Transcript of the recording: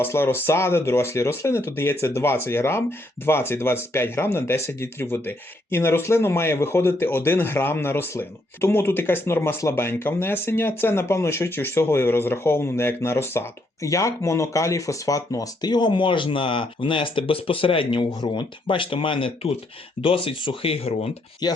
Розсада, дорослі рослини, то дається 20 грам, 20-25 грам на 10 літрів води. І на рослину має виходити 1 грам на рослину. Тому тут якась норма слабенька внесення, це, напевно, швидше всього розраховано як на розсаду. Як монокалій фосфат вносити? Його можна внести безпосередньо у ґрунт. Бачите, у мене тут досить сухий ґрунт. Я